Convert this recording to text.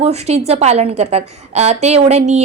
गोष्टींचं पालन करतात. ते एवढे नियम.